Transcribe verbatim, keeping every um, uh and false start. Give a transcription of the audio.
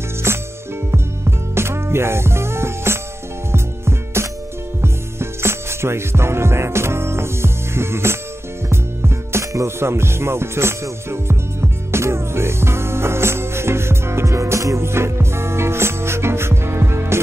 Yeah. Straight Stoners anthem. Little something to smoke too. Music. Drug abusing.